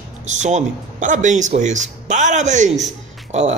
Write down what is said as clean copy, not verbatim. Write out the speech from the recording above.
Some. Parabéns, Correios. Parabéns! Olha lá.